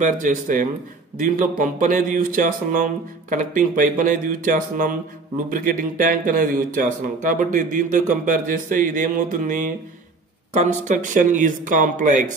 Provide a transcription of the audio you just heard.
చేస్తే దీంట్లో పంప్ అనేది యూజ్ చేస్తున్నాం, కనెక్టింగ్ పైప్ అనేది యూజ్ చేస్తున్నాం, లూబ్రికేటింగ్ ట్యాంక్ అనేది యూజ్ చేస్తున్నాం. కాబట్టి దీంతో కంపేర్ చేస్తే ఇదేమవుతుంది? Construction is complex.